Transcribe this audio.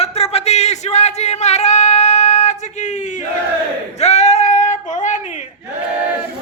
छत्रपती शिवाजी महाराज की जय. भवानी.